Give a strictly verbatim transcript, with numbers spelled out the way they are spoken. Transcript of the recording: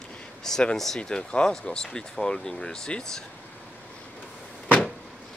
Seven-seater car, it's got split folding rear seats.